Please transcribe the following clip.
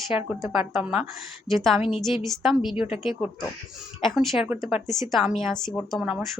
Share করতে পারতাম না, যেহেতু আমি নিজেই বিছতাম, ভিডিওটা কে করতো। এখন শেয়ার করতে পারতেছি, তো আমি আছি বর্তমান আমার।